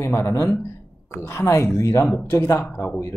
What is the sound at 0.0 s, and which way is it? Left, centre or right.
Speech, left.